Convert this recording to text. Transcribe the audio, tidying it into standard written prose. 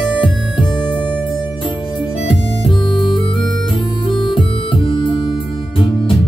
(no speech)